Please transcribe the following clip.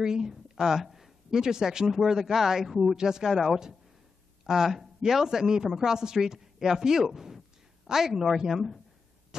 Intersection where the guy who just got out yells at me from across the street, "F you." I ignore him.